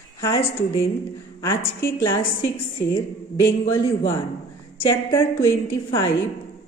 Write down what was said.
Hi student, আজকে class সিক্সের Bengali 1 chapter 25।